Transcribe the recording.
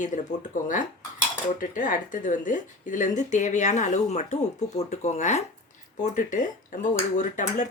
இதில் போட்டுக்கோங்க. போட்டுட்டு அடுத்தது வந்து இதில் வந்து தேவையான அளவு மட்டும் உப்பு போட்டுக்கோங்க. போட்டுட்டு நம்ம ஒரு டம்ளர்.